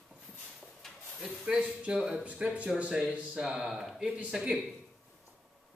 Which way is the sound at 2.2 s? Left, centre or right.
Right.